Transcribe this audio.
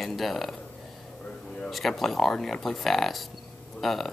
And just got to play hard and got to play fast.